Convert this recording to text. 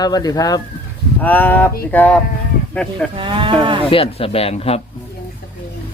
สวัสดีครับ ครับสวัสดีครับ สวัสดีค่ะ เซียนสแบงครับ เสียงสะเบง